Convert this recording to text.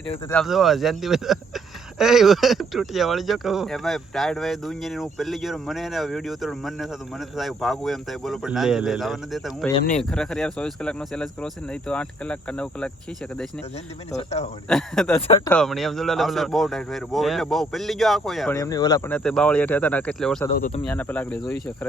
આમ જો જયંતિ એ તૂટિયા વાળી જો કહું. એ ભાઈ, ટાઈટ ભાઈ દુનિયાની હું પેલી ગયો, મને એને વિડીયો ઉતરવાનું મન ન થતું, મને તો થાય ભાગવું એમ થાય, બોલો, પણ લે, લે, લે. જવા ન દેતા હું. ભાઈ, એમની ખરેખર યાર 24 કલાકનો ચેલેન્જ કરવો છે, નહીં તો 8 કલાક કે 9 કલાક થઈ છે કદાચ ને. તો જયંતિભાઈની સટ્ટા વળી. તો છઠ્ઠા હમણાં એમ જોડા. આ બહુ ટાઈટ ભાઈ, બહુ એટલે બહુ પેલી ગયો આખો યાર. પણ એમની ઓલા પણ તે બાવળી હેઠે હતા ને, કેટલે વરસાદ આવતો, તમે આના પેલા આગળ જોયું છે. ખરેખર.